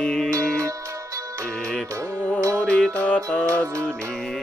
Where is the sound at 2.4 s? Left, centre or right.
Right.